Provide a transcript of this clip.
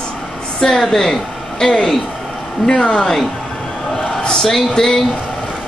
7, 8, 9. Same thing.